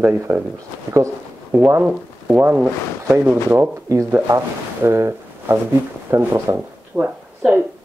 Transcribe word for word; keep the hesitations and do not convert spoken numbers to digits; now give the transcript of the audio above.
Day failures. Because one one failure drop is the as, uh, as big ten percent. Right. So.